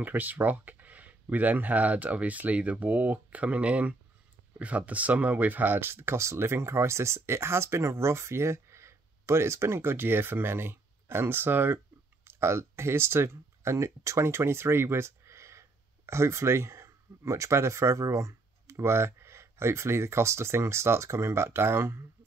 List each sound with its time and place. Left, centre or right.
0.0 s speech: right